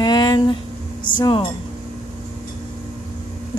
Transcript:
And zoom.